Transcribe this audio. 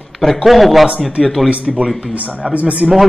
Pre koho vlastne tieto listy boli písané. Aby sme si mohli